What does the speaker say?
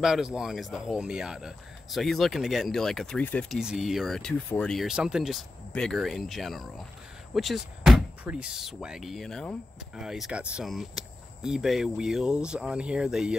About as long as the whole Miata. So he's looking to get into like a 350Z or a 240 or something just bigger in general, which is pretty swaggy, you know? He's got some eBay wheels on here. They